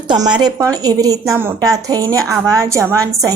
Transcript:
તમારે પણ એવી રીતના મોટા થઈને આવા જવાન.